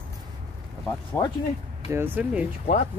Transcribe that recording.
Bate forte, né? Deus o livre. 24,